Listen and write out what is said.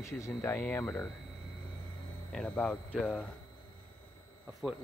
Inches in diameter and about a foot.